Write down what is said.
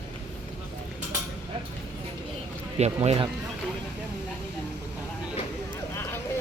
เปรียบมวยครับ